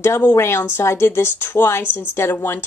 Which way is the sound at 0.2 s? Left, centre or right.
Left.